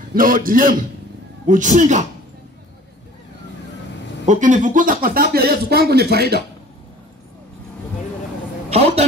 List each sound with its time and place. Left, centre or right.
0.1 s speech: right
4.3 s speech: right
8.6 s a sound: right